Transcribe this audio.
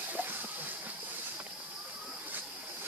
(no speech)